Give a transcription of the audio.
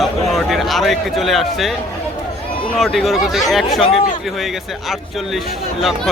15টির আরো একটি চলে আসছে। 15টি গরু কিন্তু একসঙ্গে বিক্রি হয়ে গেছে 48 লক্ষ।